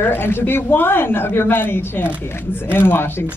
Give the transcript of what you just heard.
And to be one of your many champions in Washington.